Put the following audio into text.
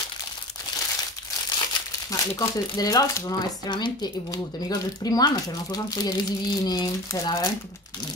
Ma le cose delle LOL sono estremamente evolute. Mi ricordo il primo anno c'erano soltanto gli adesivini, cioè era veramente.